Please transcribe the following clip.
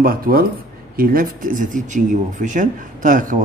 Number 12، he left the teaching profession، ترك.